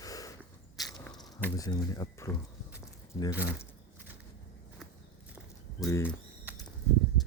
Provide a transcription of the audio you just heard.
아버지 어머니, 앞으로 내가 우리.